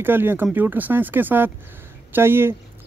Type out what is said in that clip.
या computer science के साथ चाहिए।